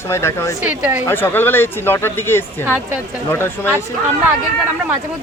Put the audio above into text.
সময় দেখা হয়েছে। সেটাই। আমি সকালবেলা এসেছি, 9টার দিকে এসেছি আমি। আচ্ছা আচ্ছা। 9টার সময় এসে আমরা আগের বার, আমরা মাঝে মধ্যে।